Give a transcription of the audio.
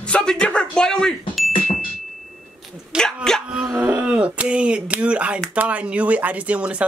Something different, why don't we? Yeah, yeah. Dang it, dude. I thought I knew it. I just didn't want to sound